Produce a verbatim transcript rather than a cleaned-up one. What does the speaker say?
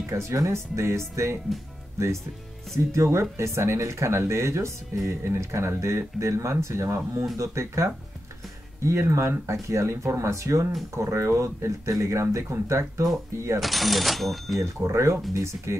Publicaciones de este, de este sitio web están en el canal de ellos, eh, en el canal de, del man, se llama Mundo T K. Y el man aquí da la información, correo, el Telegram de contacto y, y, el, y el correo. Dice que